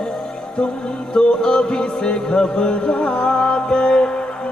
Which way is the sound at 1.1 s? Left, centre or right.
Left.